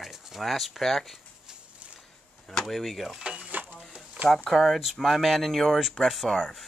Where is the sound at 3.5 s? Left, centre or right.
Right.